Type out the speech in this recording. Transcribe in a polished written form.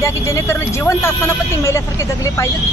द्या की जेणेकरून जिवंत असताना पण ते मेल्यासारखे जगले पाहिजेत.